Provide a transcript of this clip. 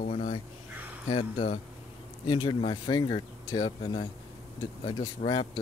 When I had injured my fingertip, and I just wrapped